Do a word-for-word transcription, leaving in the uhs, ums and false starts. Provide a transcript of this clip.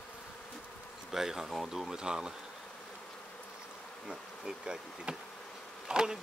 De bijen gaan gewoon door met halen. Nou, even kijken in de honing.